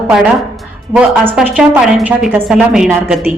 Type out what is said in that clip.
पाडा व आसपासच्या पाड्यांच्या विकासाला मिळणार गती.